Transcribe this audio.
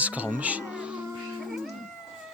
Kalmış.